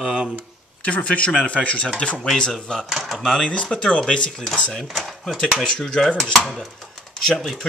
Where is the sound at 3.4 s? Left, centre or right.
Left.